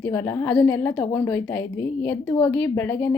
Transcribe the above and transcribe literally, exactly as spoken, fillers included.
ಅದನ್ನೆಲ್ಲ ತೊಗೊಂಡು ಹೋಗ್ತಾ ಇದ್ವಿ. ಎದ್ದು ಹೋಗಿ ಬೆಳಗ್ಗೆನೆ.